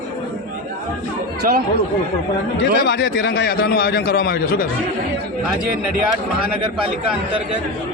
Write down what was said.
ચાલો. જી સાહેબ, આજે તિરંગા યાત્રાનું આયોજન કરવામાં આવ્યું છે, શું કહેશો? આજે નડિયાદ મહાનગરપાલિકા અંતર્ગત.